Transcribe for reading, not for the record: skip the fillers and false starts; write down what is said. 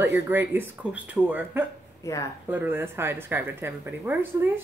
Your great East Coast tour. Yeah. Literally, that's how I described it to everybody. Where's Lisa?